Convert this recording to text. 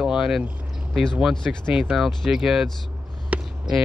Line and these 1/16 ounce jig heads.